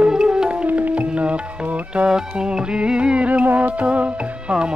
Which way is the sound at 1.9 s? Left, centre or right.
Right.